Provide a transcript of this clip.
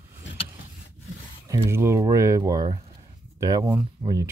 Here's a little red wire. That one, when you